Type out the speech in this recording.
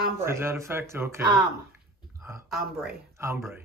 Ombre. To that effect? Okay. Ombre. Ombre.